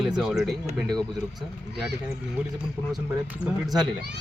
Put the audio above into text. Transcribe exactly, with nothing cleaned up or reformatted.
Already Bhendegaon बुद्रुकचं, ज्या ठिकाणी भिंगोलीचं पण पुनर्वसन बऱ्यापैकी कंप्लीट झालेलं आहे.